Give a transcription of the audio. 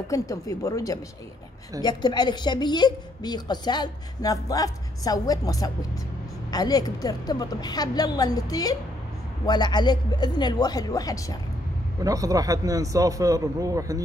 كنتم في بروج مشيدة. بيكتب عليك شبيك، بيك غسلت، نظفت، سويت ما سويت، عليك بترتبط بحبل الله المتين، ولا عليك بإذن الواحد الواحد شر. وناخذ راحتنا، نسافر، نروح.